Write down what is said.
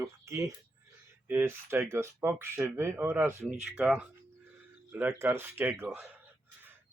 Z tego z pokrzywy oraz miśka lekarskiego.